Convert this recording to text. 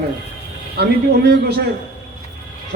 আমি অমিয় ঘোষের।